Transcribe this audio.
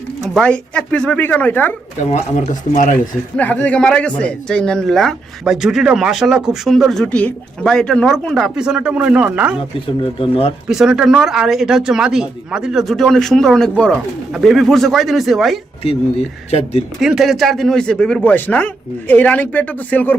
ভাই এক piece baby কেন এটার? এটা আমার কাছ থেকে মারা গেছে। আপনার হাতে থেকে মারা গেছে? চাইনাল্লা। ভাই জুটিটা মাশাআল্লাহ খুব সুন্দর জুটি। ভাই এটা নর কোনটা? পিছনেরটা মনে হয় নর না? না, পিছনের নর। পিছনেরটা নর আর এটা হচ্ছে মাদি। মাদিটা জুটি অনেক সুন্দর, অনেক বড়। আর বেবি ফুটছে কয়দিন হয়েছে ভাই? 3 দিন 4 দিন। 3 থেকে 4 দিন হয়েছে বেবির বয়স না? এই রানিং পেয়ারটা তো সেল করবো।